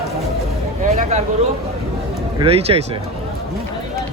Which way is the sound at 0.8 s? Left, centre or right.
Right.